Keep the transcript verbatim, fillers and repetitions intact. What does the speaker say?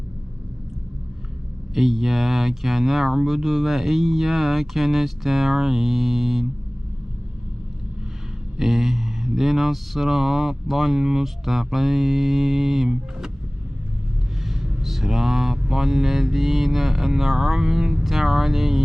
İyyâke na'budu ve iyyâke nesta'in. İhdina sıratal mustakim. Sıratal lezîne en'amte aleyhim.